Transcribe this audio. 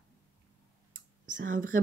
C'est un vrai